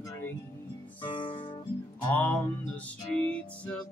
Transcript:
Grace on the streets of